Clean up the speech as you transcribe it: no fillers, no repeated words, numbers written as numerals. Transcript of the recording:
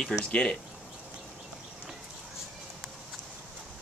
Jeepers, get it.